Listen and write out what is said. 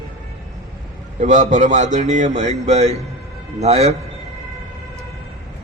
એવા પરમ આદરણીય મયંકભાઈ નાયક.